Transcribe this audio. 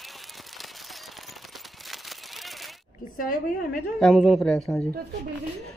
किससे आए भैया? Amazon? Amazon fresh, हाँ जी। तो इसका बिल?